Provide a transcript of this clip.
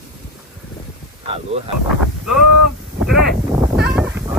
Aloha. 2, 3.